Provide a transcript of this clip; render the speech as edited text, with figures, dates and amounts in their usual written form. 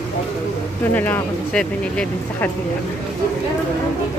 Ito na lang ako sa 7-Eleven sa kabila.